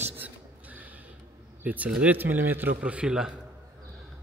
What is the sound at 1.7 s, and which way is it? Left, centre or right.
A man's voice, right.